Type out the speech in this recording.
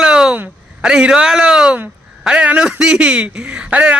আলম, আরে হিরো আলম, আরে রানুদি, আরে।